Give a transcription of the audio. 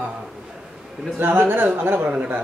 പിന്നെ അല്ല, അതങ്ങനെ അങ്ങനെ പറയണം കേട്ടോ.